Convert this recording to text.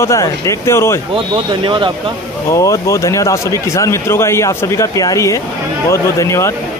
होता है, देखते हो रोज। बहुत बहुत धन्यवाद आपका। बहुत बहुत धन्यवाद आप सभी किसान मित्रों का, ये आप सभी का प्यार ही है। बहुत बहुत धन्यवाद।